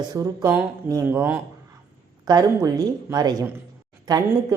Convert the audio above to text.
சுருக்கம் நீங்கும், கரும்புள்ளி மறையும். கண்ணுக்கு.